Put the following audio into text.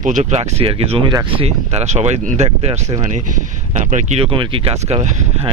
Project রাখছি আর কি, জমি রাখছি, তারা সবাই দেখতে আসছে মানে আপনার কীরকমের কি কাজ।